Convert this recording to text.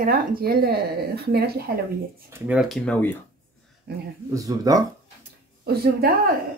ديال خميره الحلويات، الخميره الكيماوية. نعم. الزبدة. والزبده.